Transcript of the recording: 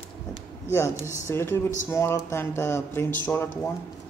Yeah, this is a little bit smaller than the pre-installed one.